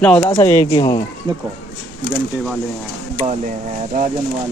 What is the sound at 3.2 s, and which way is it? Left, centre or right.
Speech, centre.